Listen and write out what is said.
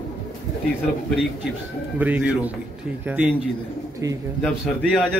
तीसरा बारीक चिप्स बारीक जीरो की। ठीक है। तीन चीजें। ठीक है। जब सर्दी आ जाए।